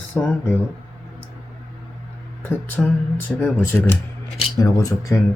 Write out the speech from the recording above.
그리고 8751 이라고 적혀있는.